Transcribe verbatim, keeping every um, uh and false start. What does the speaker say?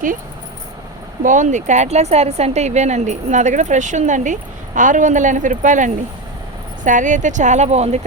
బాగుంది. క్యాట్లాగ్ శారీస్ అంటే ఇవేనండి. నా దగ్గర ఫ్రెష్ ఉందండి. ఆరు వందల ఎనభై రూపాయలండి. శారీ అయితే చాలా బాగుంది.